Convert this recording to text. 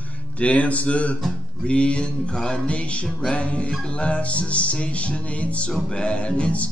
Dance the reincarnation rag, life cessation ain't so bad. It's